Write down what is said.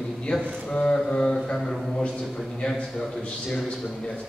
Или нет камеру вы можете поменять, да, то есть сервис поменять.